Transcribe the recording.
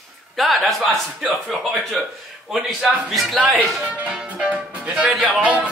Ja, das war's wieder für heute. Und ich sag bis gleich. Jetzt werde ich aber auch.